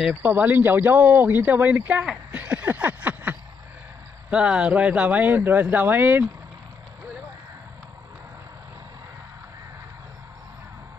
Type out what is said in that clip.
Mereka baling jauh-jauh, kita main dekat. Ha, Roy sedang main, Roy sedang main.